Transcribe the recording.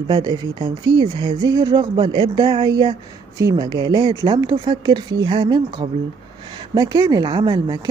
البدء في تنفيذ هذه الرغبة الإبداعية في مجالات لم تفكر فيها من قبل. مكان العمل.